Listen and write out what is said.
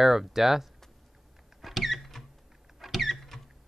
Of death.